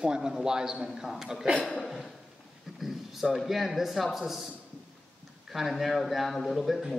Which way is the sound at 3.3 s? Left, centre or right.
Centre.